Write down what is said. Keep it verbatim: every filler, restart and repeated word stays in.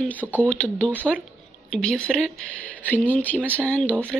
في قوة الضوفر، بيفرق في ان انتي مثلا ضوافرك.